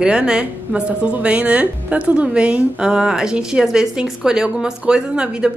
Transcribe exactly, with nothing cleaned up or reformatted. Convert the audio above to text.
Né? Mas tá tudo bem, né? Tá tudo bem. Uh, a gente às vezes tem que escolher algumas coisas na vida.